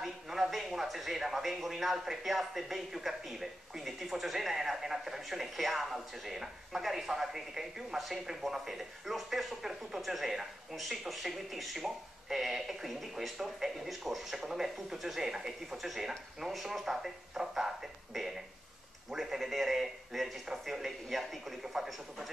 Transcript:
Non avvengono a Cesena, ma avvengono in altre piazze ben più cattive. Quindi Tifo Cesena è una trasmissione che ama il Cesena, magari fa una critica in più, ma sempre in buona fede. Lo stesso per Tutto Cesena, un sito seguitissimo, e quindi questo è il discorso. Secondo me Tutto Cesena e Tifo Cesena non sono state trattate bene. Volete vedere le registrazioni, gli articoli che ho fatto su Tutto Cesena?